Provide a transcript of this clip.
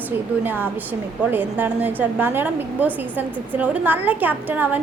ശ്രീതുവിന് ആവശ്യം ഇപ്പോൾ എന്താണെന്ന് വെച്ചാൽ മലയാളം big boss season 6-ൽ ഒരു നല്ല ക്യാപ്റ്റൻ ആവാൻ.